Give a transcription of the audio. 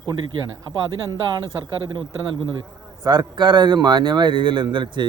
കൊണ്ടിരിക്കുകയാണ്. അപ്പോൾ അതിനെന്താണ് സർക്കാർ ഇതിന് ഉത്തരം നൽകുന്നത്? സർക്കാർ അതിന് മാന്യമായ രീതിയിൽ എന്തെങ്കിലും.